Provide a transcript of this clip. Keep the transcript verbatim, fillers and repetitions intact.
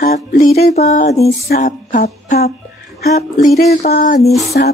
Hop, little bunnies, hop, hop, hop. Hop, little bunnies, hop.